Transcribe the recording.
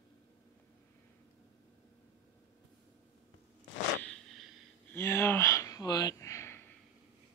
Yeah, but.